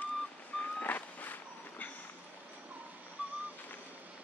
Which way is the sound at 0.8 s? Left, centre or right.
Left.